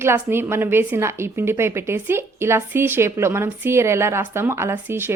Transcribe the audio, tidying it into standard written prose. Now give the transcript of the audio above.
గ్లాస్ని మనం వేసిన ఈ పిండిపై పెట్టేసి ఇలా సి షేప్లో మనం సి ఎలా రాస్తామో అలా సి షేప్.